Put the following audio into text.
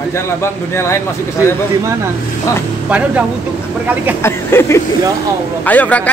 Wajar lah, Bang, dunia lain masuk ke saya, Bang. Di mana? Padahal udah wudhu berkali-kali. Ya Allah. Ayo berangkat.